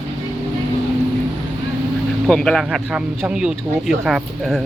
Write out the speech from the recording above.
ผมกำลังหัดทำช่อง YouTube อยู่ครับ